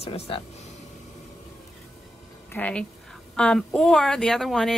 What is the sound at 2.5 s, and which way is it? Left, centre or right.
Speech, centre.